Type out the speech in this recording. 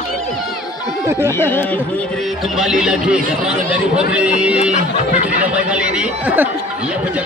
Ya, Putri kembali lagi serangan dari Putri. Putri Damai kali ini. Ia pecah.